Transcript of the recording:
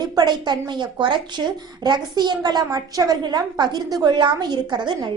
வெளிப்படைத்தன்மையை குறைச்சு ரகசியங்களை மற்றவர்களிடம் பகிர்ந்து கொள்ளாம இருக்கிறது நல்லது.